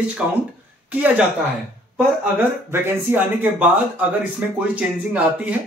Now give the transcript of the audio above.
Count किया जाता है। पर अगर वैकेंसी आने के बाद अगर इसमें कोई चेंजिंग आती है।